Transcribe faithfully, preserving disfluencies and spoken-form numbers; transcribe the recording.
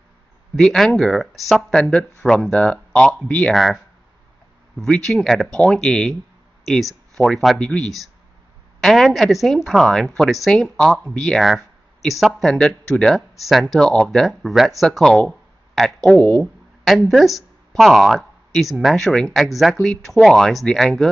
The angle subtended from the arc B F reaching at the point A is forty-five degrees. And at the same time, for the same arc B F is subtended to the center of the red circle at O, and this part is measuring exactly twice the angle.